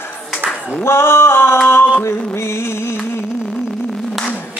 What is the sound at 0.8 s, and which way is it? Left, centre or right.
Singing, left.